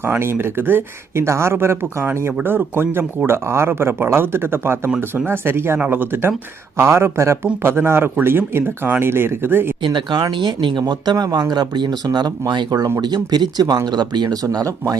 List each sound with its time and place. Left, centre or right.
0.2 s speech: right
9.8 s speech: right
14.4 s speech: right